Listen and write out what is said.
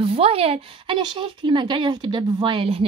Voyelle. أنا شاهي الكلمة كاع اللي راهي تبدا ب voyelle هنا.